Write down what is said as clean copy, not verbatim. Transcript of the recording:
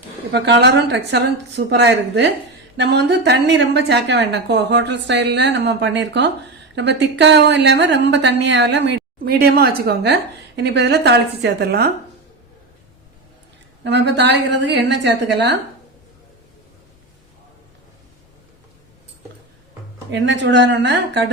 இப்போ கலரும் டெக்ஸ்சரும் சூப்பராக இருக்குது. நம்ம வந்து தண்ணி ரொம்ப சேர்க்க வேண்டாம். ஹோட்டல் ஸ்டைலில் நம்ம பண்ணியிருக்கோம். ரொம்ப திக்காகவும் இல்லாமல் ரொம்ப தண்ணியாகவும் இல்லை, மீடியமாக வச்சுக்கோங்க. இனி இப்போ இதில் தாளித்து சேர்த்துடலாம். நம்ம இப்போ தாளிக்கிறதுக்கு எண்ணெய் சேர்த்துக்கலாம். எண்ணெய் சூடானோன்னா.